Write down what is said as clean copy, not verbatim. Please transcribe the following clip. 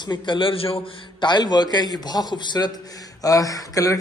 इसमें कलर जो tile work है ये बहुत खूबसूरत कलर।